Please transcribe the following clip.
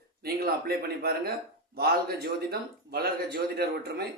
நீங்களும் அப்ளை பண்ணி பாருங்க. வாழ்க ஜோதிடம், வளர்க ஜோதிடர் ஒற்றுமை.